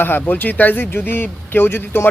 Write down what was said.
হ্যাঁ, বলছি তাইজিব, যদি কেউ যদি তোমার